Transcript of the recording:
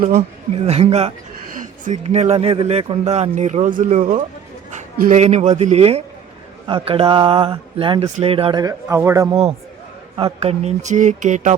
నిజంగా సిగ్నల్ అనేది లేకుండా అన్ని రోజులు లేని వదిలి అక్కడ ల్యాండ్ స్లైడ్ అవ్వడము, అక్కడి నుంచి కేటా.